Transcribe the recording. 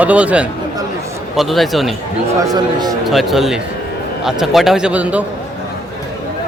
কত বলছেন? কত চাইছে উনি? 46। 46। আচ্ছা, কয়টা হয়েছে পর্যন্ত?